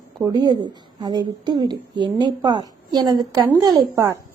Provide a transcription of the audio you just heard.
கொடியது. அதை விட்டுவிடு. என்னை பார். எனது கண்களை பார்.